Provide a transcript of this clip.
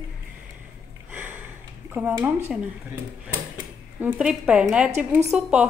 Como é o nome, China? Tripé. Um tripé, né? Tipo um suporte.